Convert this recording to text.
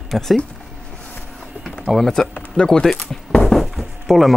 Merci. On va mettre ça de côté pour le moment.